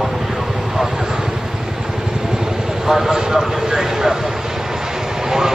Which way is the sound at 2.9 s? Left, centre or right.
Centre.